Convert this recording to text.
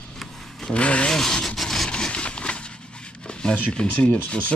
So there it is. As you can see, it's the